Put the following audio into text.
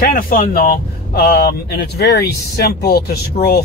Kind of fun though, and it's very simple to scroll